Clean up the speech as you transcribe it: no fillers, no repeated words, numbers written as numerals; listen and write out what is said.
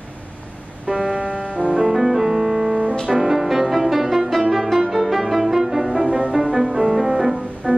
(no speech)